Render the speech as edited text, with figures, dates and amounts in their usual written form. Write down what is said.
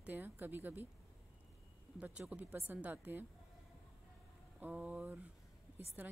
हैं कभी कभी, बच्चों को भी पसंद आते हैं। और इस तरह।